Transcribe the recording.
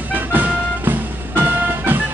(no speech)